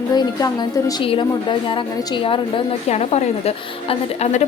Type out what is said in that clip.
എനിക്ക് അങ്ങനത്തെ ഒരു ശീലമുണ്ട്, ഞാൻ അങ്ങനെ ചെയ്യാറുണ്ട് എന്നൊക്കെയാണ് പറയുന്നത്. എന്നിട്ട്.